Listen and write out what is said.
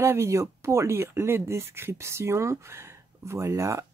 La vidéo pour lire les descriptions. Voilà.